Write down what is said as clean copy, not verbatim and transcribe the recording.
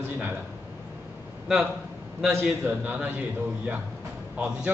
进来了。那些人啊，那些也都一样。好，你就。